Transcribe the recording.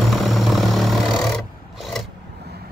(no speech)